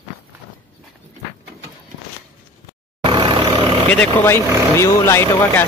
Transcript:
ये देखो भाई व्यू लाइटों का कैसा।